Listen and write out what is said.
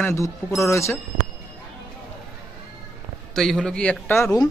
এখানে দুধ পুকুরও রয়েছে। তো এই হলো কি একটা রুম।